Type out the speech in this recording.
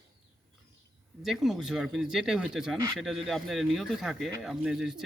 যে কোনো কিছু আপনি যেটাই হইতে চান, সেটা যদি আপনার নিয়ত থাকে, আপনি যদি।